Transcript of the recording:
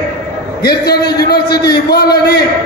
గిరిజన యూనివర్సిటీ ఇవ్వాలని.